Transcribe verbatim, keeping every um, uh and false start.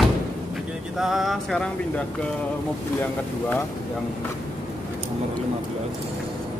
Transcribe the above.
Oke, kita sekarang pindah ke mobil yang kedua, yang nomor lima belas.